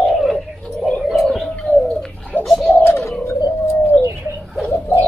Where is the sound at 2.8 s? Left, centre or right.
Left.